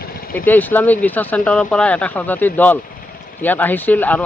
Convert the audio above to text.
এতিয়া Islamic research চেণ্টাৰৰ পৰা এটা সজাতি দল ইয়াত আহিছিল আৰু।